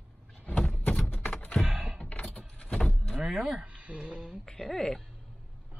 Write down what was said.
There you are. Okay.